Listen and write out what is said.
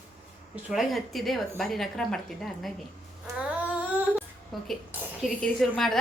ಇಷ್ಟೊಳಗೆ ಹತ್ತಿದೆ, ಅವತ್ತು ಭಾರಿ ನಕರ ಮಾಡ್ತಿದ್ದೆ, ಹಂಗಾಗಿ. ಓಕೆ, ಕಿರಿಕಿರಿ ಶುರು ಮಾಡ್ದ.